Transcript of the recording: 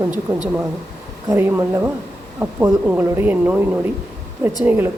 கொஞ்சம் கொஞ்சமாக கரையும் அல்லவா? அப்போது உங்களுடைய நோய் நொடி பிரச்சனைகளுக்கு.